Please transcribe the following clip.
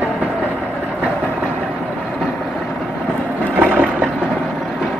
(no speech)